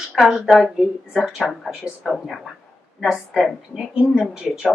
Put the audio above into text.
Każda jej zachcianka się spełniała. Następnie innym dzieciom.